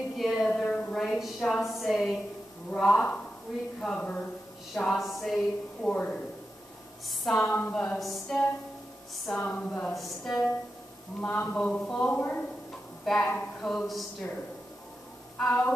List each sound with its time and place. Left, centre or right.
0.2 s a woman's voice: centre
0.5 s a woman's voice: centre
3.5 s a woman's voice: centre
3.8 s speech: centre
4.7 s a woman's voice: centre
5.8 s speech: centre
7.3 s a woman's voice: left
8.0 s a woman's voice: centre
9.3 s speech: centre
9.9 s a woman's voice: centre
11.1 s a woman's voice: centre
13.7 s a woman's voice: centre
15.3 s speech: centre